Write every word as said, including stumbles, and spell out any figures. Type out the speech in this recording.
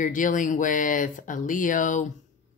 You're dealing with a Leo.